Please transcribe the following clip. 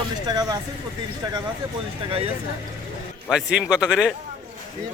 40 টাকা আছে, 30 টাকা আছে, 25 টাকা আছে। ভাই, সিম কত করে?